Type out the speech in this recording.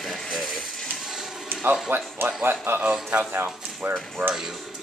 Gonna say. Oh, what, uh-oh, Cao Cao, where are you?